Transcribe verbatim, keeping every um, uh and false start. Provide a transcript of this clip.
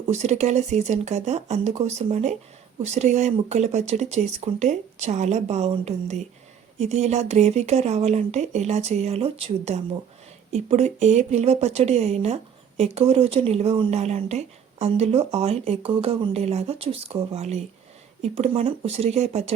ఉసిరికాయల సీజన్ కదా, అందుకోసమనే ఉసిరికాయ ముక్కల పచ్చడి చేసుకుంటే చాలా బాగుంటుంది. ఇది ఇలా గ్రేవీగా రావాలంటే ఎలా చేయాలో చూద్దాము. ఇప్పుడు ఏ నిల్వ పచ్చడి అయినా ఎక్కువ రోజు నిల్వ ఉండాలంటే అందులో ఆయిల్ ఎక్కువగా ఉండేలాగా చూసుకోవాలి. ఇప్పుడు మనం ఉసిరికాయ పచ్చడి.